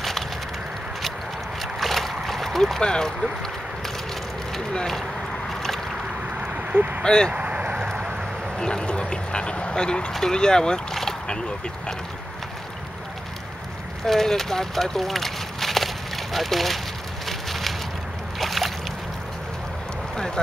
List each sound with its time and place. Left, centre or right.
1.8 s vehicle: centre
2.8 s speech: left
6.4 s a sound: right
7.0 s speech: centre
7.3 s vehicle: right
8.5 s speech: left
14.0 s speech: centre
17.3 s a sound: centre
20.2 s a sound: centre